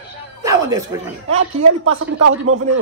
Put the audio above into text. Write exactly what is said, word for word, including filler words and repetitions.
Da onde é esse coisa aí? É aqui, ele passa com o carro de mão vendendo.